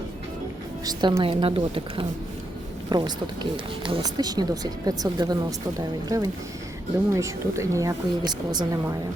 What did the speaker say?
Штани на дотик просто такі еластичні, досить, 599 гривень. Думаю, що тут ніякої віскози немає.